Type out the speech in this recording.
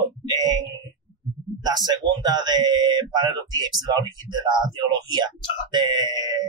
En la segunda de Planet of the Apes, de la origen de la trilogía de